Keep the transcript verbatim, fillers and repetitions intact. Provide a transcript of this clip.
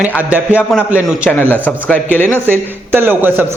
आणि अद्यापही आपण आपल्या न्यूज चॅनलला सबस्क्राईब केले नसेल तर लवकर सबस्क्राईब.